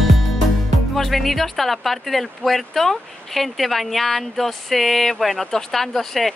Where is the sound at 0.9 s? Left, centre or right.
Centre.